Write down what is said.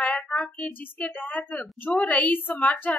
था कि जिसके तहत जो रईस मर जाता।